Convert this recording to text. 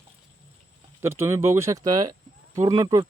तर तुम्ही बघू शकता पूर्ण टोटल.